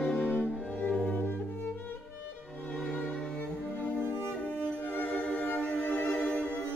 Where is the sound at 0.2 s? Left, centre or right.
Right.